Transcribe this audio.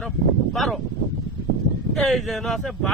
12। এই যে আছে।